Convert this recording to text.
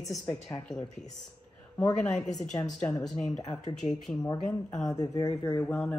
It's a spectacular piece. Morganite is a gemstone that was named after J.P. Morgan, the very, very well-known